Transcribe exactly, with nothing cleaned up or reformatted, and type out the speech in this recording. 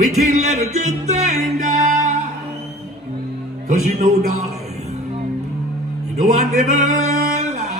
We can't let a good thing die. 'Cause you know, darling, you know I never lie.